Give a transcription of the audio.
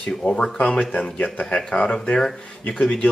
To overcome it and get the heck out of there. You could be dealing